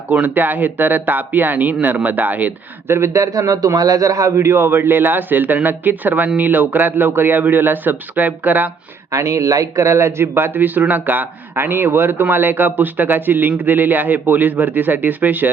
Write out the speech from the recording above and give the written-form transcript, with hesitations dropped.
कोणत्या आहेत? तर तापी आणि नर्मदा आहेत. जर विद्यार्थ्यांनो, तुम्हाला जर हा व्हिडिओ आवडलेला असेल तर नक्कीच सर्वांनी लवकरात लवकर या व्हिडिओला सबस्क्राईब करा आणि लाईक करायला अजिबात विसरू नका. आणि वर तुम्हाला एका पुस्तकाची लिंक दिलेली आहे पोलीस भरतीसाठी स्पेशल.